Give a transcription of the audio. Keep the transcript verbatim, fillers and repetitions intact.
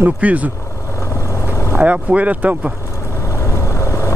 No piso. Aí a poeira tampa.